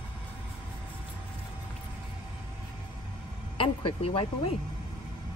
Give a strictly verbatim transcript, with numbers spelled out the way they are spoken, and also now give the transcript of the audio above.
And quickly wipe away.